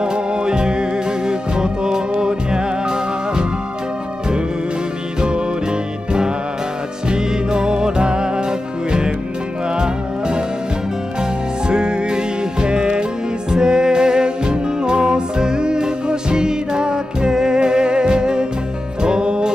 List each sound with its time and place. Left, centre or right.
0.0 s music: right
7.1 s music: right
9.8 s music: centre
11.7 s music: centre